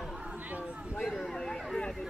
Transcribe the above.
The lighter lady, yeah, the